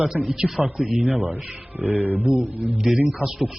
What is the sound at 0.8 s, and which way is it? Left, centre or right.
Speech, right.